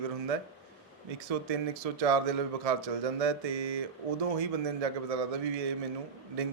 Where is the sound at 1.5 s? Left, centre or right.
Right.